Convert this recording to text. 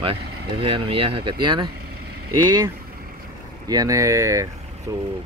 Bueno, ese es el millaje que tiene. Y tiene su